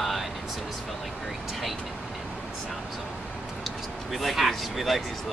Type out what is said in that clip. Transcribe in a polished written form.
And so this felt like very tight and sound was all just We like these.